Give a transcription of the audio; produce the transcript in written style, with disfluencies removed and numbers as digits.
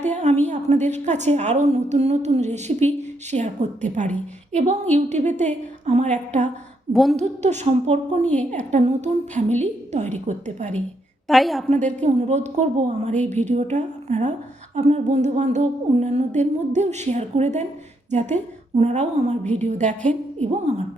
আমি আপনাদের কাছে আরও নতুন নতুন রেসিপি শেয়ার করতে পারি এবং ইউটিউবেতে আমার একটা বন্ধুত্ব সম্পর্ক নিয়ে একটা নতুন ফ্যামিলি তৈরি করতে পারি। তাই আপনাদেরকে অনুরোধ করব, আমার এই ভিডিওটা আপনারা আপনার বন্ধুবান্ধব অন্যান্যদের মধ্যেও শেয়ার করে দেন, যাতে ওনারাও আমার ভিডিও দেখেন এবং আমার।